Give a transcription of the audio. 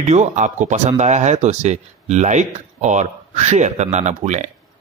Video आपको पसंद आया है तो इसे लाइक और शेयर करना न भूलें।